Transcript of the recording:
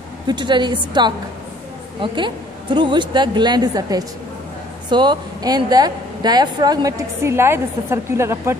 Pituitary stalk, okay, through which the gland is attached. So, and the diaphragmatic sellae, this is the circular upper